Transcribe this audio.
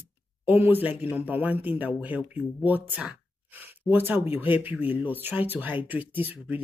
Almost like the number one thing that will help you. Water. Water will help you a lot. Try to hydrate. This will really